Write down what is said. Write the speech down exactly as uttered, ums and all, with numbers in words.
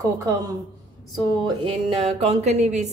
Kokum. So in uh, Konkani we.